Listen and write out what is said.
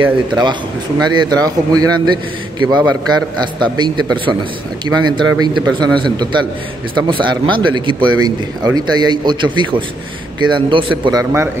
De trabajo. Es un área de trabajo muy grande que va a abarcar hasta 20 personas. Aquí van a entrar 20 personas en total. Estamos armando el equipo de 20. Ahorita ya hay 8 fijos. Quedan 12 por armar.